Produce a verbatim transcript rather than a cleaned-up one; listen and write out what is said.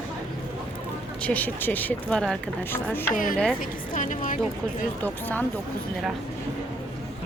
Çeşit çeşit var arkadaşlar. Şöyle dokuz yüz doksan dokuz lira.